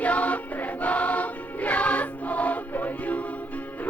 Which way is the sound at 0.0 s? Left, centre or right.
Left.